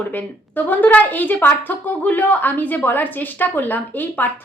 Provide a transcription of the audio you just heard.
করবেন। তো বন্ধুরা, এই যে পার্থক্যগুলো আমি যে বলার চেষ্টা করলাম, এই পার্থক্য।